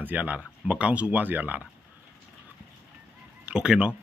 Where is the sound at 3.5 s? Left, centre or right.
Centre.